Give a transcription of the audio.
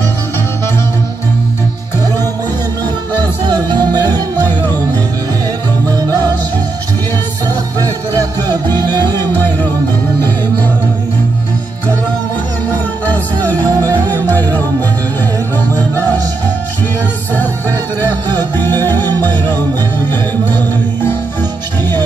Că românul asta lume, mai române, românaș, știe să petreacă bine, mai române, mai. Că românul asta lume, mai române, românaș, știe să petreacă bine, mai române, mai. Știe.